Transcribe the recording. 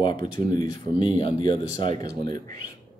Opportunities for me on the other side, because when it